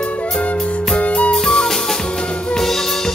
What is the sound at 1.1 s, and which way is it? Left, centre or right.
Music, left.